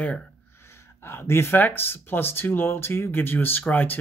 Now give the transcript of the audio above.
The effects, +2 loyalty, gives you a scry 2.